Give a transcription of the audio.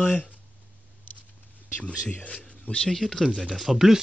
Die muss ja hier drin sein. Das verblüfft.